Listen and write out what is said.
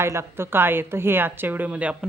लागतं, काय येतं, हे आजच्या व्हिडिओमध्ये आपण.